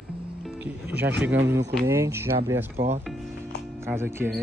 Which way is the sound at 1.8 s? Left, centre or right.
Centre.